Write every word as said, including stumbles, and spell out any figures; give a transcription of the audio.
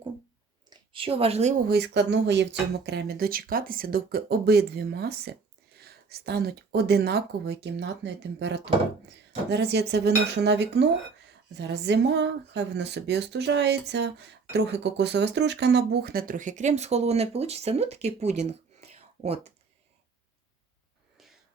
Що важливого і складного є в цьому кремі? Дочекатися, доки обидві маси стануть одинакової кімнатної температури. Зараз я це виношу на вікно, зараз зима, хай воно собі остужається, трохи кокосова стружка набухне, трохи крем схолоне, получиться, ну, такий пудінг. От.